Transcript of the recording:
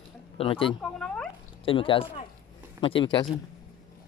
គាត់មកចេញមកក្រៅមកចេញមកក្រៅសិន។